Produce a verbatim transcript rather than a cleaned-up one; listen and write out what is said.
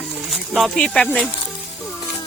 รอพี่แป๊บหนึ่ง